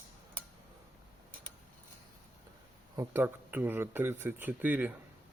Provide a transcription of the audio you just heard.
Вот так тоже 34.